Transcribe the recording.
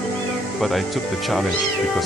But I took the challenge because